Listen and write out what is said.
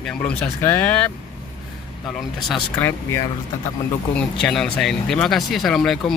Yang belum subscribe, tolong di subscribe biar tetap mendukung channel saya ini. Terima kasih. Assalamualaikum.